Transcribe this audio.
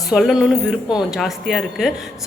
சொல்லணும்னு விருப்பம் ஜாஸ்தியாக இருக்குது.